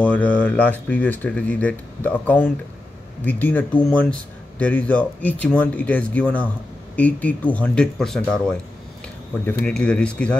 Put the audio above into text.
Last previous strategy, that the account within a 2 months, there is a each month it has given a 80 to 100% ROI, but definitely the risk is high.